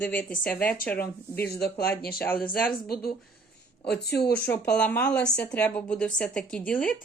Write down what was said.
Дивитися вечором більш докладніше, але зараз буду оцю, що поламалася, треба буде все-таки ділити.